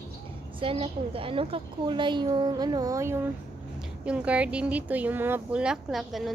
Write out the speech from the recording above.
Sana kung gaano kakulay yung ano, yung garden dito, yung mga bulaklak, ganun.